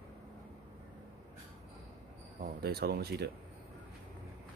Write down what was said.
哦，对，抄东西的。